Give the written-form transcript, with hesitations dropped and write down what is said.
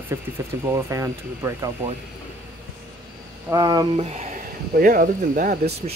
50-50 blower fan to the breakout board. But yeah, other than that, this